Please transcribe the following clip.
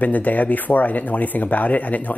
Been to Daiya before. I didn't know anything about it. I didn't know